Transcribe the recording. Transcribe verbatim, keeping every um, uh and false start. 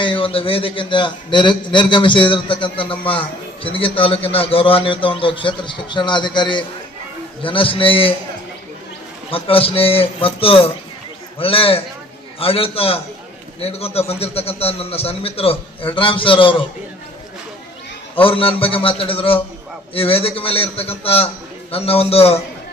ಈ ಒಂದು ವೇದಿಕೆಯಿಂದ ನಿರ್ ನಿರ್ಗಮಿಸಿದಿರ್ತಕ್ಕಂಥ ನಮ್ಮ ಸಿಂದಗಿ ತಾಲೂಕಿನ ಗೌರವಾನ್ವಿತ ಒಂದು ಕ್ಷೇತ್ರ ಶಿಕ್ಷಣಾಧಿಕಾರಿ, ಜನಸ್ನೇಹಿ, ಮಕ್ಕಳ ಸ್ನೇಹಿ ಮತ್ತು ಒಳ್ಳೆ ಆಡಳಿತ ನೀಡ್ಕೊಂತ ಬಂದಿರತಕ್ಕಂಥ ನನ್ನ ಸನ್ಮಿತ್ರರು ಯಡ್ರಾಮ್ ಸರ್ ಅವರು ಅವರು ನನ್ನ ಬಗ್ಗೆ ಮಾತಾಡಿದರು. ಈ ವೇದಿಕೆ ಮೇಲೆ ಇರ್ತಕ್ಕಂಥ ನನ್ನ ಒಂದು.